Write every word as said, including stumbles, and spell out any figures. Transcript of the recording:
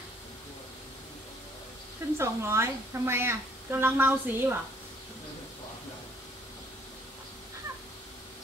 ขึ้นสองร้อยทำไมอ่ะกำลังเมาสีเหรอ?